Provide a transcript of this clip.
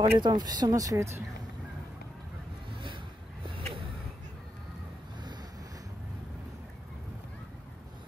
Там все на свете.